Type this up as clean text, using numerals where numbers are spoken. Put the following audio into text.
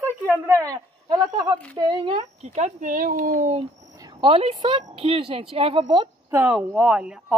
Aqui, Andréia. Ela tava bem aqui. Cadê o... Olha isso aqui, gente. Erva botão, olha.